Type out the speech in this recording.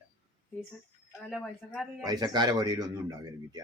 അല്ല, പൈസക്കാരില്ല. പൈസക്കാരെ പുരയിലൊന്നും ഉണ്ടാകരുത്.